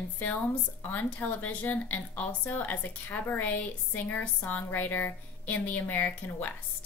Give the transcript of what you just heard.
In films, on television, and also as a cabaret singer-songwriter in the American West.